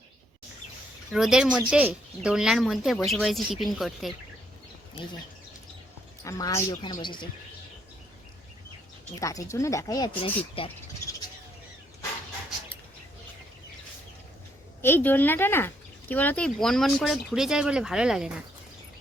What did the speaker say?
রোদের মধ্যে দোলনার মধ্যে বসে পড়েছি টিফিন করতে। এই যে, আর মা ওই ওখানে বসেছে। গাছের জন্য দেখাই যাচ্ছে না ঠিকঠাক। এই দোলনাটা না কি বলতো, এই বন বন করে ঘুরে যায় বলে ভালো লাগে না।